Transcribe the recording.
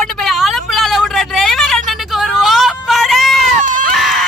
கொண்டு போய் ஆலப்புழால விடுற டிரைவர் அண்ணனுக்கு ஒரு ஓப்படு.